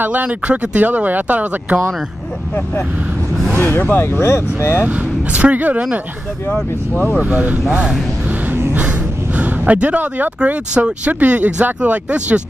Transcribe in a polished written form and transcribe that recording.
I landed crooked the other way. I thought I was a goner. Dude, your bike rips, man. It's pretty good, isn't it? The WR would be slower, but it's not. I did all the upgrades, so it should be exactly like this, just